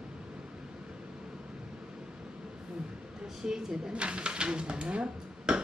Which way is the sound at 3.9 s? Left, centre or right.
Right.